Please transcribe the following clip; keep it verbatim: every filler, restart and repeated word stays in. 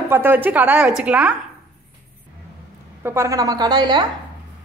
பற்ற வச்சு கடாயை வச்சுக்கலாம். இப்போ பாருங்கள், நம்ம கடாயில்.